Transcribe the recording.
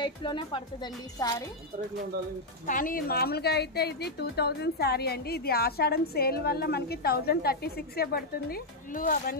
రేట్లోనే పడుతుందండి ఈ శారీ. కానీ మామూలుగా అయితే ఇది 2000 శారీ అండి. ఇది ఆషాఢం సేల్ వల్ల మనకి 1036 పడుతుంది. ఇల్లు అవన్నీ.